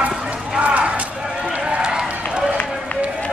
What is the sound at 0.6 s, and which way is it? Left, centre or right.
Run, right.